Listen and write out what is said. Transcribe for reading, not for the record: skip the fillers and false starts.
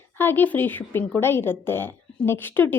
ಹಾಗೆ free shipping ಕೂಡ ಇರುತ್ತೆ. ನೆಕ್ಸ್ಟ್.